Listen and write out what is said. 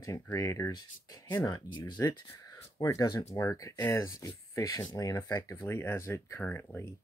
Content creators cannot use it, or it doesn't work as efficiently and effectively as it currently